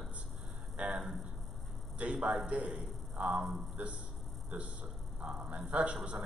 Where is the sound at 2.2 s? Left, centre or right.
Right.